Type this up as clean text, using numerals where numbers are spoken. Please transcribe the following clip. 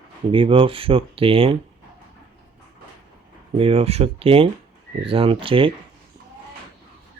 বিভব শক্তি যান্ত্রিক।